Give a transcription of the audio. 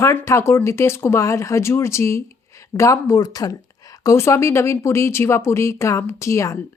ઠાકોર નિતેશ કુમાર હજુરજી, ગામ મોરથલ. ગૌસ્વામી નવીનપુરી જીવાપુરી, ગામ કિયાલ.